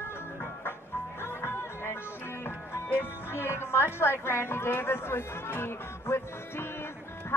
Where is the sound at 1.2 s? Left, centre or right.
Left.